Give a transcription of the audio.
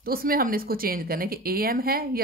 तो उसमें हमने इसको चेंज करना है कि AM है या।